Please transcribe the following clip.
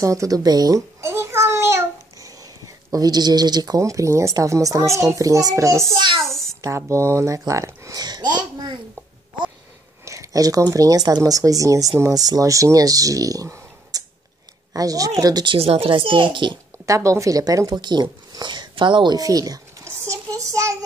Pessoal, tudo bem? Ele comeu. O vídeo de hoje é de comprinhas, tá? Vou mostrar umas comprinhas pra vocês. Tá bom, né, Clara? Né, mãe? É de comprinhas, tá? De umas coisinhas, numas lojinhas de... Ai, gente, produtinhos lá atrás tem aqui. Tá bom, filha, pera um pouquinho. Fala oi, filha.